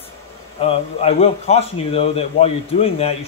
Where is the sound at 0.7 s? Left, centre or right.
Centre.